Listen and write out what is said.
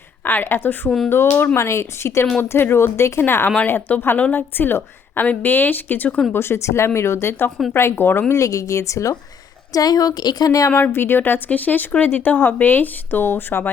আর এত সুন্দর মানে শীতের মধ্যে রোদ দেখে না আমার এত ভালো লাগছিল। আমি বেশ কিছুক্ষণ বসেছিলাম এই রোদে, তখন প্রায় গরমই লেগে গিয়েছিল। যাই হোক, এখানে আমার ভিডিওটা আজকে শেষ করে দিতে হবে। তো সবাই।